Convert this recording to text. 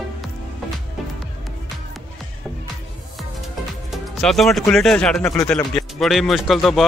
सब तो मत खुले ढेर छाड़े नखले ते लमके। बड़ी मुश्किल तो बाद।